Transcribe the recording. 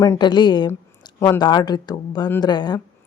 Mentally ಒಂದು ಆರ್ಡ್ರಿತ್ತು, ಬಂದರೆ.